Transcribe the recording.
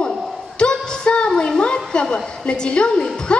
Тот самый Маркова, наделенный.